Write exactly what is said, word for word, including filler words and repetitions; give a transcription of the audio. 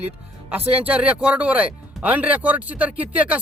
असं यांच्या रेकॉर्डवर आहे. अनरेकॉर्डची तर कित्येक.